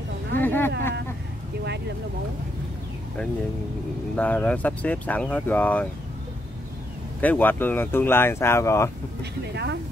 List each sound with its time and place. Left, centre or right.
0.4 s speech: centre
1.6 s speech: right
4.1 s speech: centre
7.2 s speech: centre
9.2 s speech: right